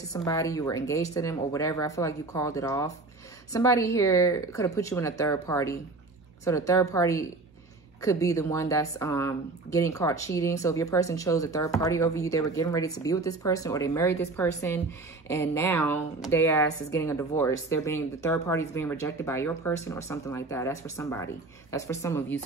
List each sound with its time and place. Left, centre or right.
0.1 s speech: centre